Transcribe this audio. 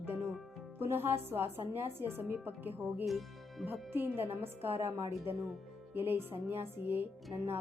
ಪುನಃ ಸನ್ಯಾಸಿಯ ಸಮೀಪಕ್ಕೆ ಹೋಗಿ ಭಕ್ತಿಯಿಂದ ನಮಸ್ಕಾರ ಮಾಡಿದನು. ಎಲೈ ಸನ್ಯಾಸಿಯೇ, ನನ್ನ